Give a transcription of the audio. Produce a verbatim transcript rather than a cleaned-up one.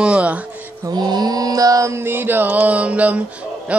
Dum dum dee dum dum.